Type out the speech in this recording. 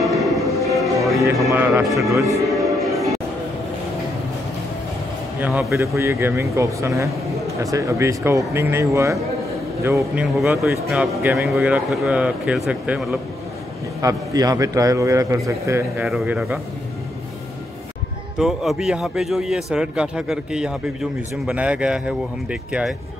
और ये हमारा राष्ट्रध्वज। यहाँ पे देखो ये गेमिंग का ऑप्शन है। ऐसे अभी इसका ओपनिंग नहीं हुआ है, जब ओपनिंग होगा तो इसमें आप गेमिंग वगैरह खेल सकते हैं, मतलब आप यहाँ पे ट्रायल वगैरह कर सकते हैं एयर वगैरह का। तो अभी यहाँ पे जो ये सरहद गाथा करके यहाँ पे जो म्यूज़ियम बनाया गया है वो हम देख के आए।